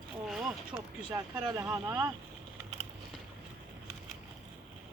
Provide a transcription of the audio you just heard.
Oh, çok güzel kara lahana.